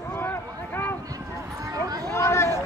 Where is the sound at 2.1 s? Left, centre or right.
Left.